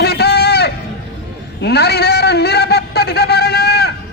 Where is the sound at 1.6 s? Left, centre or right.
Left.